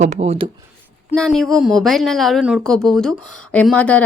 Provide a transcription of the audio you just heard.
ಬಹುದು. ನೀವು ಮೊಬೈಲ್ನಲ್ಲಾದ್ರೂ ನೋಡ್ಕೋಬಹುದು, ಎಮ್ ಆಧಾರ್.